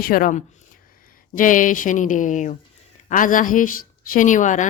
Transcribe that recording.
जय शनिदेव. आज आहे शनिवार.